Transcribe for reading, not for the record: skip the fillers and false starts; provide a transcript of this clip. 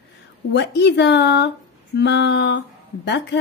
وإذا ما بكى.